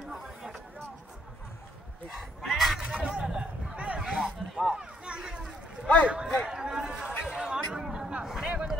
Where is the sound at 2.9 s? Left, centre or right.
Centre.